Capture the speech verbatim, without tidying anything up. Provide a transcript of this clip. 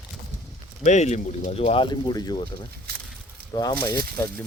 બે લીંબુડીમાં. જો આ લીંબુડી જુઓ તમે, તો આમાં એક જ.